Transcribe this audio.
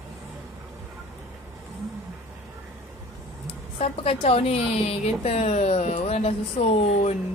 Siapa kacau ni kereta? Orang dah susun.